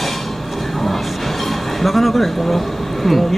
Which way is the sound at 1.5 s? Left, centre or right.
Centre.